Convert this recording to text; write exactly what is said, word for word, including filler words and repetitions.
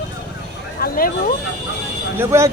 আর লেবু? লেবু এক।